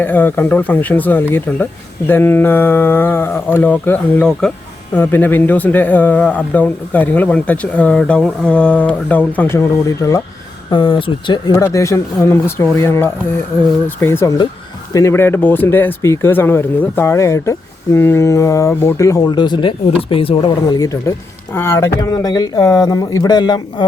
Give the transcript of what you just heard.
Control functions നൽകിയിട്ടുണ്ട്. Then lock, unlock, പിന്നെ വിൻഡോസിന്റെ up down കാര്യങ്ങൾ, one touch down down ഫംഗ്ഷനോട് കൂടിയിട്ടുള്ള സ്വിച്ച്. ഇവിടെ അത്യാവശ്യം നമുക്ക് സ്റ്റോർ ചെയ്യാനുള്ള സ്പേസ് ഉണ്ട്. പിന്നെ ഇവിടെയായിട്ട് ബോസിന്റെ സ്പീക്കേഴ്സാണ് വരുന്നത്. താഴെയായിട്ട് ബോട്ടിൽ ഹോൾഡേഴ്സിന്റെ ഒരു സ്പേസ് കൂടെ ഇവിടെ നൽകിയിട്ടുണ്ട്. അടയ്ക്കുകയാണെന്നുണ്ടെങ്കിൽ നമ്മൾ ഇവിടെയെല്ലാം.